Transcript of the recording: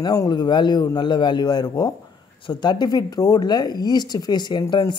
உங்களுக்கு வேல்யூ நல்ல வேல்யூவாக இருக்கும். ஸோ 30 ஃபீட் ரோடில் east face entrance.